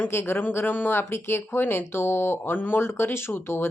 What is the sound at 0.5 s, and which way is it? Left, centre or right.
Speech, left.